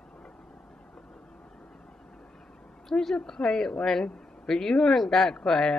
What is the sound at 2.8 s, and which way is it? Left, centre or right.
A woman's voice, centre.